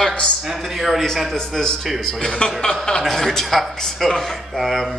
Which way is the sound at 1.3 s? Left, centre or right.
Centre.